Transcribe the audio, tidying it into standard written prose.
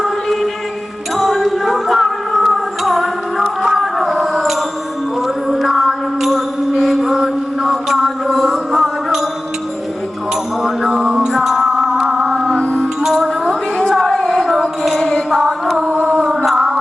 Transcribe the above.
ধন্য করো, ধন্য করো, করুণার পুণ্যে ধন্য করো, করো হে কমল প্রাণ। মরু বিজয়ের কেতন।